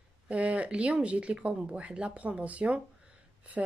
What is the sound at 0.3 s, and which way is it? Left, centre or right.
Speech, right.